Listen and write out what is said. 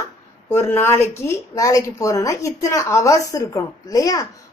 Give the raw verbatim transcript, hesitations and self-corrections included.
ஒரு நாளைக்கு வேலைக்கு போறோம்னா இத்தனை ஹவர்ஸ் இருக்கணும் இல்லையா?